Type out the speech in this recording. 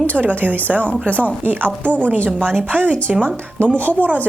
처리가 되어 있어요. 그래서 이 앞부분이 좀 많이 파여있지만 너무 허벌하지